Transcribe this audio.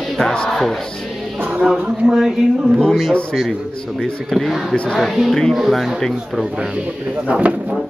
Task Force. Bhoomi Siri. So basically this is a tree planting program.